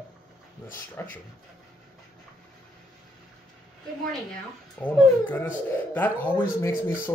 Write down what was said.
They're stretching. Good morning now. Oh my goodness. That always makes me so